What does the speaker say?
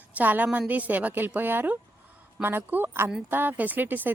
చాలామంది సేవకి వెళ్ళిపోయారు. మనకు అంత ఫెసిలిటీస్.